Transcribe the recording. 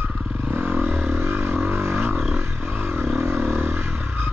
(no speech)